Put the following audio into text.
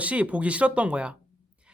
보기 싫었던 거야.